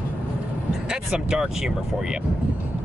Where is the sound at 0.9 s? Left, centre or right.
Centre.